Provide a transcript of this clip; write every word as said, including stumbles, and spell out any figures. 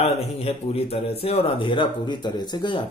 नहीं है पूरी तरह से और अंधेरा पूरी तरह से गया।